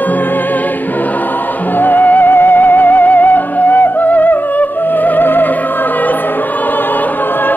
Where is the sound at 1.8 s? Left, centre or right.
Left.